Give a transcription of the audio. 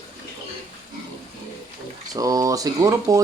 So, siguru pu